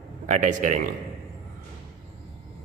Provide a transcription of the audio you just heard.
Attach करेंगे।